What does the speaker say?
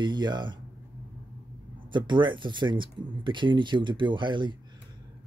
The breadth of things, Bikini Kill to Bill Haley.